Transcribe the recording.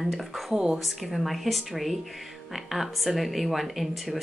And of course, given my history, I absolutely went into a